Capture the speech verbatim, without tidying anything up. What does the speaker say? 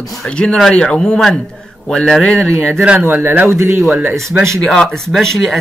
Generally عموما، ولا rarely نادرا، ولا loudly، ولا especially؟ آه especially.